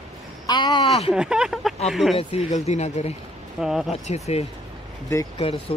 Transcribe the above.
आप लोग ऐसी गलती ना करें, अच्छे से देखकर।